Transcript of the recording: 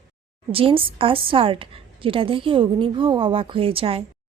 Jeans আর shirt, যেটা দেখে অগ্নিভও অবাক হয়ে যায়।